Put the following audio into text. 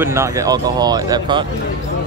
Would not get alcohol at Epcot.